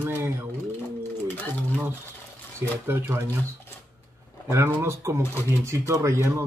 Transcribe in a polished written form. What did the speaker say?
Uy, como unos 7, 8 años. Eran unos como cojincitos rellenos.